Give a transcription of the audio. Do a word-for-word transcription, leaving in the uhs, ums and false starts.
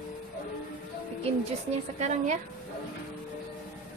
Bikin jusnya sekarang ya.